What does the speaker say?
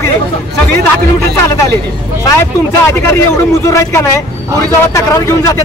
सगळी 10 किलोमीटर चालत आले. साहेब, तुमचा अधिकारी एवढं मुजूर आहेत का नाही? पोरी जेव्हा तक्रार घेऊन जाते.